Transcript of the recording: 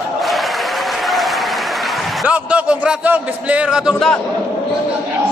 Dog, dog, congrats dog. Best player ka dong da.